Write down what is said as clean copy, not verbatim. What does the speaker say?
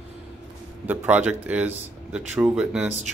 The project is the True Witness.